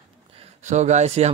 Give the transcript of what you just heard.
So guys ये।